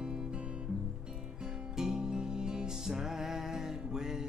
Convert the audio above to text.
East side, west.